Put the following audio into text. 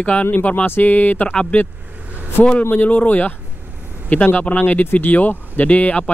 Informasi terupdate full menyeluruh ya. Kita nggak pernah ngedit video, jadi apa